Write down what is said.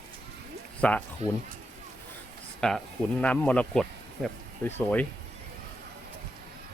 สระขุน สระขุนน้ำมรกตแบบสวยๆ